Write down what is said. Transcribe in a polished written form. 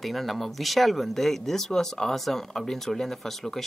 நம்ம விஷால் வந்து this was awesome அப்படின்னு சொல்லி அந்த ஃபர்ஸ்ட் லுக்கை.